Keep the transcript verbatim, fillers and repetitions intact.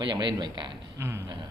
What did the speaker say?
ก็ยังไม่ได้ดำเนินการ อืม นะฮะ